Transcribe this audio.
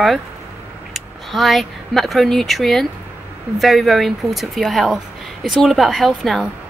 High macronutrient, very, very important for your health. It's all about health now.